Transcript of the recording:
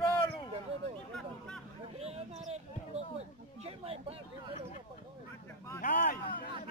Ce mai face? Mihai!